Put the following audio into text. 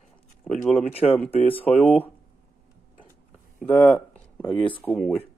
Vagy valami csempészhajó. De egész komoly.